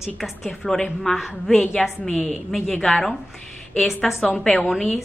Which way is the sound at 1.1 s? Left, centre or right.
Centre.